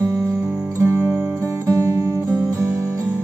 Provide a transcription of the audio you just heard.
(no speech)